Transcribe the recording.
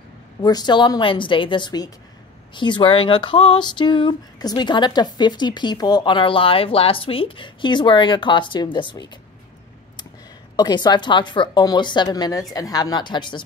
We're still on Wednesday this week. He's wearing a costume because we got up to 50 people on our live last week. He's wearing a costume this week. Okay, so I've talked for almost 7 minutes and have not touched this.